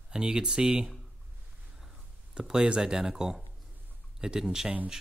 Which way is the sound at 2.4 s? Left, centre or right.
Right.